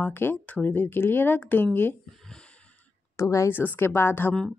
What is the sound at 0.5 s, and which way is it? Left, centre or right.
A woman's voice, left.